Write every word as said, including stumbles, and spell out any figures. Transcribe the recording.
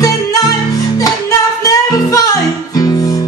That night, that I've never find.